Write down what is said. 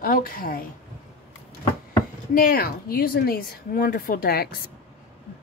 Okay. Now, using these wonderful decks.